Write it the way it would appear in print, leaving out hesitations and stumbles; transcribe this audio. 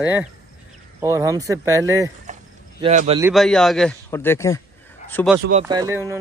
और हमसे पहले जो है बल्ली भाई आ गए। और देखें सुबह सुबह पहले उन्होंने।